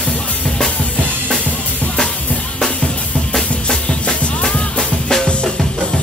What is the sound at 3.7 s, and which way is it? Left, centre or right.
Music, left.